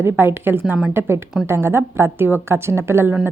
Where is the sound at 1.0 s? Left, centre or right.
Right.